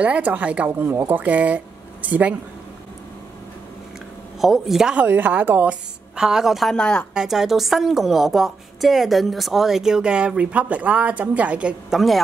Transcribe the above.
咧就係舊共和國嘅士兵。好，而家去下一個 timeline 啦。就係到新共和國，即係我哋叫嘅 Republic 啦，咁就係嘅咁就有。